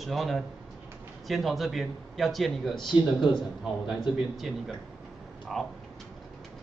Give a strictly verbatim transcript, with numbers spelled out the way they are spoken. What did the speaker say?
时候呢，先从这边要建一个新的课程，好，我来这边建一个，好。